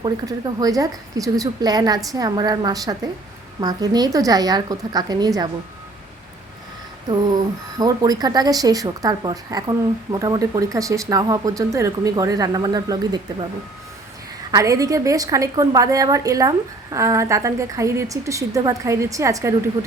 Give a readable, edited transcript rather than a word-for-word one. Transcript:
পরীক্ষা টরীক্ষা হয়ে যাক, কিছু কিছু প্ল্যান আছে আমার আর মার সাথে। মাকে নিয়েই তো যাই, আর কোথা কাকে নিয়ে যাব। তো ওর পরীক্ষাটা আগে শেষ হোক, তারপর। এখন মোটামুটি পরীক্ষা শেষ না হওয়া পর্যন্ত এরকমই ঘরে রান্নাবান্নার ব্লগই দেখতে পাবো। আর এদিকে বেশ খানিকক্ষণ বাদে আবার এলাম, তাতানকে খাইয়ে দিচ্ছি, একটু সিদ্ধ ভাত খাইয়ে দিচ্ছি। আজকে রুটি ফুটি।